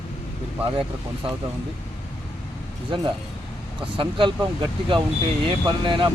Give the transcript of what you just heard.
వీరి పాదయాత్ర కొనసాగుతూ ఉంది. నిజంగా ఒక సంకల్పం గట్టిగా ఉంటే ఏ పనినైనా.